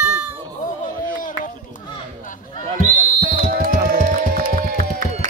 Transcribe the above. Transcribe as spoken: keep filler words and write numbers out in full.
Valeu, valeu.